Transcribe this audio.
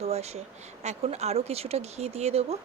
আসে। এখন আরও কিছুটা ঘি দিয়ে দেবো।